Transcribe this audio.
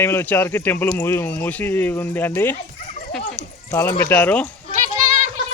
టైంలో వచ్చేవరకు టెంపుల్ మూసి ఉంది అండి, తాళం పెట్టారు.